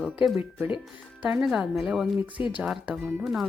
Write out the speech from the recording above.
ಬಿಟ್ಬಿಡಿ. ತಣ್ಣಗಾದಮೇಲೆ ಒಂದು mixie jar ತೊಗೊಂಡು ನಾವು.